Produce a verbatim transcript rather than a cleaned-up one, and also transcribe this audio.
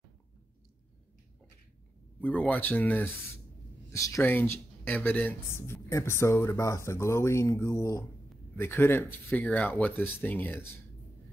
We were watching this strange evidence episode about the glowing ghoul. They couldn't figure out what this thing is.